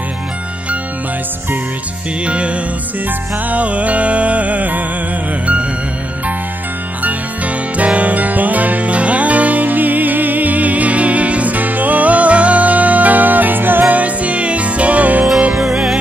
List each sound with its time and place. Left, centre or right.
2.2 s music: right
7.7 s music: right
15.5 s music: centre